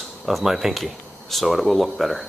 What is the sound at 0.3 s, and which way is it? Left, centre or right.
Speech, centre.